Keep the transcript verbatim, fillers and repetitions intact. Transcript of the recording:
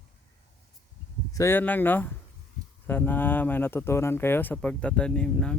So yan lang, no. Sana may natutunan kayo sa pagtatanim ng